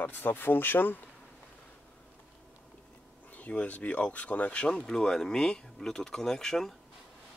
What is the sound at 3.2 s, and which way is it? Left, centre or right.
Speech, left.